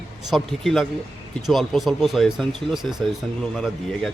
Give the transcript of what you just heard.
সব ঠিকই লাগলো, কিছু অল্প স্বল্প সাজেশন ছিল, সেই সাজেশনগুলো ওনারা দিয়ে গেছে।